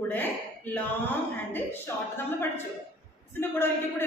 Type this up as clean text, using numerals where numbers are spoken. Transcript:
കൂടെ long and short നമ്മൾ പഠിച്ചു. ഇതിന്റെ കൂടെ ഒരിക്കൽ കൂടി.